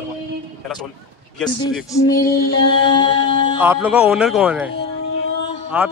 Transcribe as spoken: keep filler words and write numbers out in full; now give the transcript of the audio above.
पहला stall. Yes, आप लोगों का ओनर कौन है? आप?